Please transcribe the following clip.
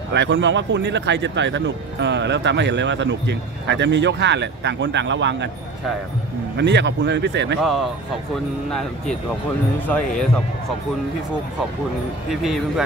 หลายคนมองว่าคู่นี้แล้วใครจะต่อยสนุกเริ่มทำให้เห็นเลยว่าสนุกจริง อาจจะมียก5แหละต่างคนต่างระวังกัน ใช่ครับ วันนี้อยากขอบคุณใครเป็นพิเศษไหม ก็ขอบคุณนายสมจิตขอบคุณซอยเอ๋ขอบคุณพี่ฟุกขอบคุณพี่ๆเพื่อนๆ